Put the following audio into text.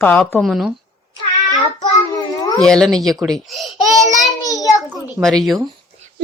పాపమును ఏలనీయకుడి. ఏలనీయకుడి. మరియు.